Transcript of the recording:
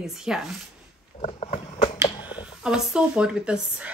Is here. I was so bored with this.